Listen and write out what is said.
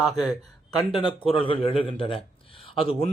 கண்டன குரல்கள் எழுகின்றன. அது.